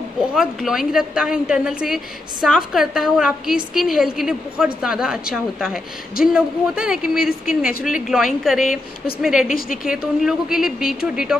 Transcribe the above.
बहुत ग्लोइंग रखता है, इंटरनल से साफ करता है और आपकी स्किन हेल्थ के लिए बहुत ज़्यादा अच्छा होता है। जिन लोगों को होता है ना कि मेरी skin naturally glowing करे, उसमें रेडिश दिखे, तो उन लोगों के लिए बीटरूट डिटॉक्स।